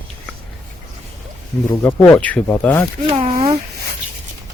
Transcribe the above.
Druga płoć chyba, tak? No.